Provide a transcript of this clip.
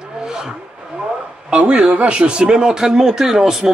Ah oui, la vache, c'est même en train de monter là en ce moment.